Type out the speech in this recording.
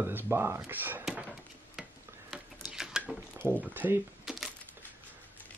This box. Pull the tape.